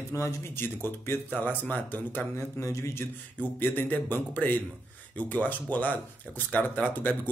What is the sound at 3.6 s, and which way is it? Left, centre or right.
Speech, left.